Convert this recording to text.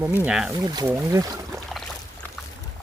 บ่มีหญ้า มันเป็นโพงซื่อ